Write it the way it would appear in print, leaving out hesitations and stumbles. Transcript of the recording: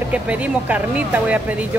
Que pedimos carnita, voy a pedir yo.